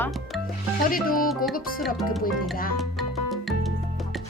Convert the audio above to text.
거리도 고급스럽게 보입니다.